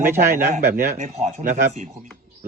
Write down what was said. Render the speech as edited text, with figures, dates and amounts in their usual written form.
ไม่ใช่นะ แบบเนี้ย ในพอร์ตช่วง นะครับ defensive คุณมี